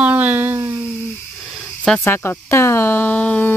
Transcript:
Xa xa có tao.